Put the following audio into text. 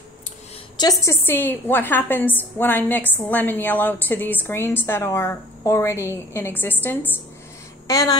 Just to see what happens when I mix lemon yellow to these greens that are already in existence. And